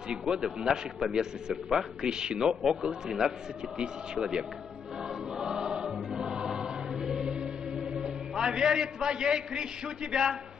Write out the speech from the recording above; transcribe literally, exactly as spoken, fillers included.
Три года в наших поместных церквах крещено около тринадцати тысяч человек. По вере твоей крещу тебя.